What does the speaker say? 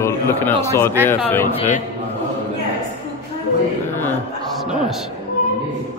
Looking outside the airfield here. Yeah, it's nice.